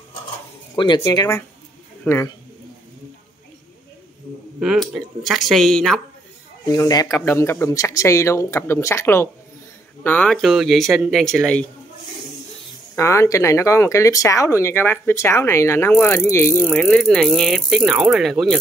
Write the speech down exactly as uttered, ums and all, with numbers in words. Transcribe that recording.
Của Nhật nha các bác. Nè. Ừ, sắt xi nóc. Còn đẹp, cặp đùm, cặp đùm sắt xi luôn, cặp đùm sắt luôn. Nó chưa vệ sinh, đen xì lì. Đó, trên này nó có một cái clip sáu luôn nha các bác. Clip sáu này là nó không có in gì, nhưng mà cái clip này nghe tiếng nổ này là của Nhật.